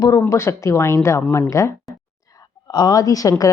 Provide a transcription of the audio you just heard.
ரொம்ப சக்தி வாய்ந்த அம்மன்க. ஆதிசங்கர.